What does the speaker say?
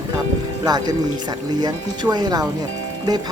ครับเราอาจจะมีสัตว์เลี้ยงที่ช่วยให้เราเนี่ยได้